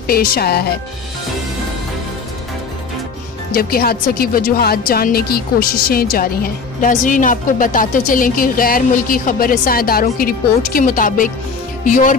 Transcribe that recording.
पेश आया है, जबकि हादसे की वजूहात जानने की कोशिशें जारी हैं। नाज़रीन, आपको बताते चलें कि गैर मुल्की खबर रसां इदारों की रिपोर्ट के मुताबिक यूरोप।